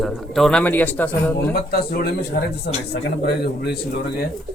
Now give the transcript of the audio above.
Tournament ಎಷ್ಟು sir? 9 ತಾಸು 7 ನಿಮಿಷ ಹಾರೈತೆ sir. Second prize Hubli ಸಿಲ್ವರ್ಗೆ.